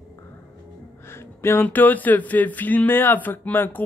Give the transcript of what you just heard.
Bientôt, je vais filmer avec ma.